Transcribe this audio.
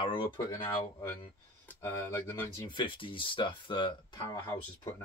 Arrow are putting out, and like the 1950s stuff that Powerhouse is putting